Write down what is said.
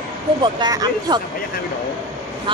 Khu vực ẩm thực.